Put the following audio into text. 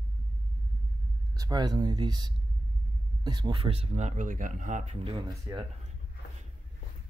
Surprisingly, these woofers have not really gotten hot from doing this yet.